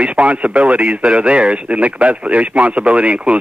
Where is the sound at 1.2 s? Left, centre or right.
Right.